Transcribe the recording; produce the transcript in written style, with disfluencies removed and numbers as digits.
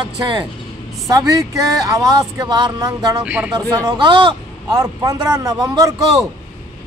हैं, सभी के आवास के बाहर नंग धड़ंग प्रदर्शन होगा। और 15 नवंबर को।